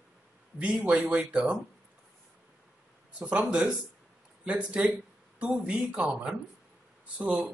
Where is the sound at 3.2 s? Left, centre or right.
Centre.